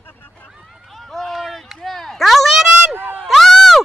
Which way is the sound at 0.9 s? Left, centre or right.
Centre.